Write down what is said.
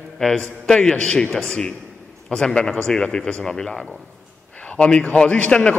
Ez teljessé teszi az embernek az életét ezen a világon. Amíg ha az Istennek